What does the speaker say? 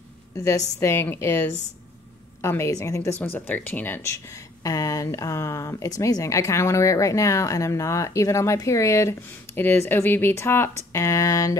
This thing is amazing. I think this one's a 13 inch, and it's amazing. I kind of want to wear it right now, and I'm not even on my period. It is OVB topped and